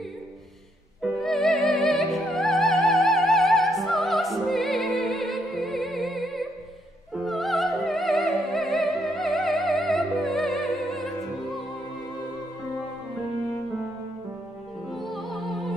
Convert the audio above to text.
E che sospiri la libertà.